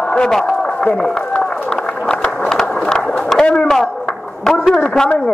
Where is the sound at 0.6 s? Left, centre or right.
Centre.